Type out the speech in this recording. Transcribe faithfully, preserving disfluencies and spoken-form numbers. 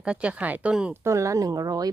ก็จะขายต้นต้นละหนึ่งร้อย